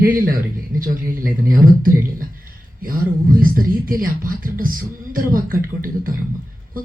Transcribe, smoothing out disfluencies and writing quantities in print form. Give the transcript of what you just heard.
ಹೇಳಿಲ್ಲ ಅವರಿಗೆ, ನಿಜವಾಗ್ಲೂ ಹೇಳಿಲ್ಲ, ಇದನ್ನು ಯಾವತ್ತೂ ಹೇಳಿಲ್ಲ. ಯಾರು ಊಹಿಸಿದ ರೀತಿಯಲ್ಲಿ ಆ ಪಾತ್ರನ ಸುಂದರವಾಗಿ ಕಟ್ಕೊಟ್ಟಿದ್ದು ತಾರಮ್ಮ.